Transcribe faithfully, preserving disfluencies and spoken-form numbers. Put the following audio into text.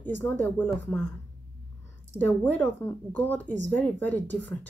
Is not the will of man. The will of God is very, very different.